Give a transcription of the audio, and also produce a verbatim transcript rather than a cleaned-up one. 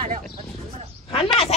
หันมาใส่